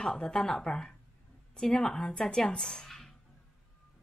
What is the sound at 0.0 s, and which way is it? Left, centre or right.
Speech, centre.